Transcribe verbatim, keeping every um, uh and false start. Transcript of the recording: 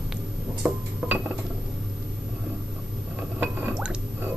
(no speech)